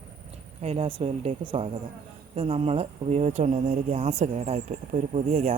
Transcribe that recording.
കൈലാസ് വേൾഡിലേക്ക് സ്വാഗതം. ഇത് നമ്മൾ ഉപയോഗിച്ചുകൊണ്ടിരുന്ന ഒരു ഗ്യാസ് കേടായിപ്പോയി. അപ്പോൾ ഒരു പുതിയ ഗ്യാസ്.